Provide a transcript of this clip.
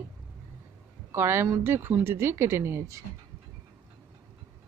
কড়াইয়ের মধ্যে খুন্তি দিয়ে কেটে নিয়েছি।